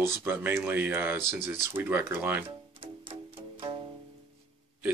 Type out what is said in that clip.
But mainly since it's Weedwhacker line,